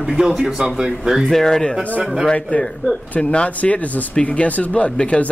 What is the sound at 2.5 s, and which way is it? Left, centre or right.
Speech, left.